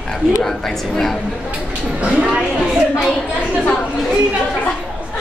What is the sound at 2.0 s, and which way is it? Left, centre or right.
Speech, right.